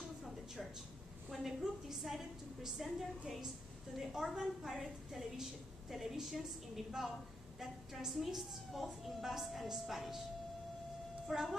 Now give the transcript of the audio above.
From the church, when the group decided to present their case to the urban pirate televisions in Bilbao that transmits both in Basque and Spanish. For a